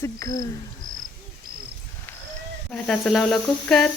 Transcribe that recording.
भाताचा लावला कुकर.